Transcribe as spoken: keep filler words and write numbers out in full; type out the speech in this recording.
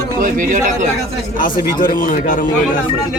কই ভিডিওটা কই? আছে ভিতরে মনে হয়, কারো মোবাইলে আছে।